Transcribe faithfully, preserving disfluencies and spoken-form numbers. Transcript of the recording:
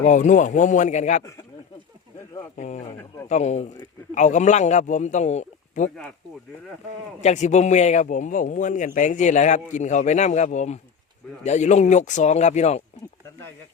เว้านัวหัวมวนกันครับ อืมต้องเอากำลังครับผมต้องปลุก จักสิบ่เมื่อยครับผมเว้าม่วนกันไปจังซี่แหละครับ กินข้าวไปน้ำครับผม เดี๋ยวอยู่ลงยกสองครับพี่น้อง